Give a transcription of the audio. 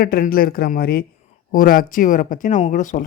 ட்ரெண்டில் இருக்கிற மாதிரி ஒரு அச்சீவரை பற்றி நான் உங்கள்கிட்ட சொல்கிறேன்.